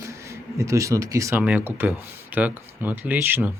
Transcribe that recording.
І точно такий самий я купив. Так, отлично.